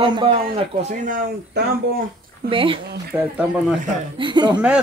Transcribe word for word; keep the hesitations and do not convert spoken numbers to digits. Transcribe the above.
Bomba, una cocina, un tambo. Ve. Pero el tambo no está. Dos meses.